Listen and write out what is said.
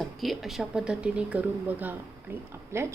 नक्की अशा पद्धतीने करून बघा आणि आपल्या.